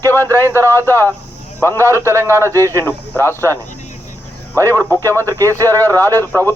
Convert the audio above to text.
ముఖ్యమంత్రి అయిన తర్వాత బంగారు తెలంగాణ చేసిండు రాష్ట్రాన్ని. మరి ఇప్పుడు ముఖ్యమంత్రి కేసీఆర్ గారు రాలేదు.